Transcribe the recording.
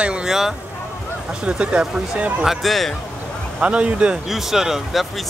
Playing with me, huh? I should have took that free sample. I did. I know you did. You should have. That free.